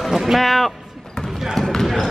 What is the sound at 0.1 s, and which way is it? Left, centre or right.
Speech, centre.